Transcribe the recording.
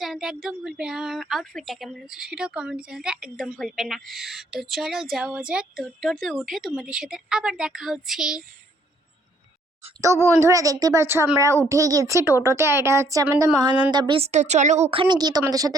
জানাতে একদম ভুলবে না। আমার আউটফিটটা কেমন হচ্ছে সেটাও কমেন্টে জানাতে একদম ভুলবে না। তো চলো যাওয়া যাক। তো টোটোতে উঠে তোমাদের সাথে আবার দেখা হচ্ছে। তো বন্ধুরা দেখতে পাচ্ছ আমরা উঠে গেছি টোটোতে, আর এটা হচ্ছে আমাদের মহানন্দা ব্রিজ। তো চলো ওখানে গিয়ে তোমাদের সাথে।